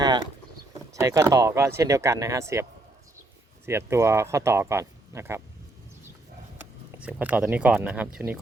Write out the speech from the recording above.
ถ้า ใช้ข้อต่อก็เช่นเดียวกันนะฮะเสียบตัวข้อต่อก่อนนะครับ เสียบข้อต่อตัวนี้ก่อนนะครับชุดนี้